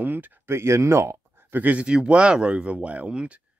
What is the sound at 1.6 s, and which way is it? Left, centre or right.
Speech, centre.